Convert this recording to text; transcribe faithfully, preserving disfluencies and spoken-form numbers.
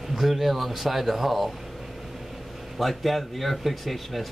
Glued in alongside the hull, like that of the Airfix H M S.